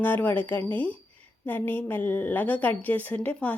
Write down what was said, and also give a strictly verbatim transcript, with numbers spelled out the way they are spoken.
కంగారు పడకండి, దాన్ని మెల్లగా కట్ చేస్తుంటే ఫాస్ట్.